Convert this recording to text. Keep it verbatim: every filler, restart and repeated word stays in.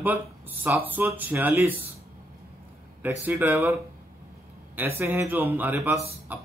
लगभग सात सौ छियालीस टैक्सी ड्राइवर ऐसे हैं जो हमारे पास।